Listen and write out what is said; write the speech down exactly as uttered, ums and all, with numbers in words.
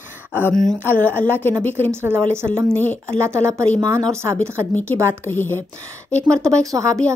अल्लाह के नबी करीम सल्लल्लाहु अलैहि वसल्लम ने अल्लाह ताला पर ईमान और साबित क़दमी की बात कही है। एक मरतबा एक सहाबी।